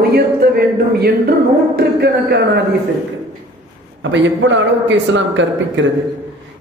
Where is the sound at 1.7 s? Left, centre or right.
Right.